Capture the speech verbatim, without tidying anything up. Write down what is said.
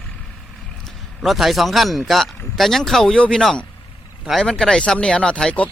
รถไถสองคันก็ก็ยังเข้าอยู่พี่น้อง ไถมันก็ได้ซ้ำเนี่ยเนาะไถกบ